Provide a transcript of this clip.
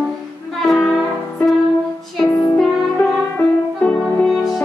Bardzo się starałem, po lesie.